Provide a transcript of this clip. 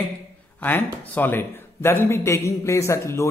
And solid. That will be taking place at low